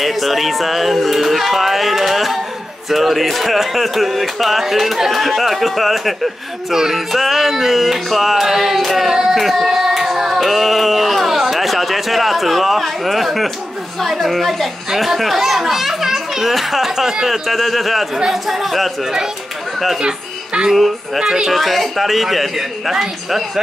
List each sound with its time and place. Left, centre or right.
0.0 s music: centre
14.9 s a child's voice: centre
16.9 s speech: centre
17.3 s music: centre
20.0 s speech: centre
20.7 s music: centre
21.2 s speech: centre
21.5 s music: centre